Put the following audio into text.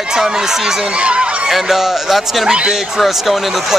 Time in the season, and that's going to be big for us going into the